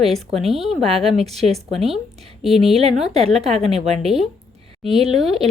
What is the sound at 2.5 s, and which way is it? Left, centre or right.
A woman's voice, right.